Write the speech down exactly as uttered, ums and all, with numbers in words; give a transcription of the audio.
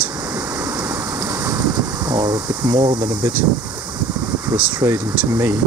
Or a bit more than a bit frustrating to me.